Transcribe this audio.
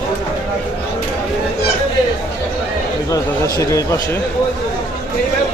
এই পাশে সিঁড়ি, এই পাশে।